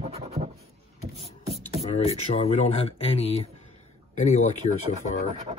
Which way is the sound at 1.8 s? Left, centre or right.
Left.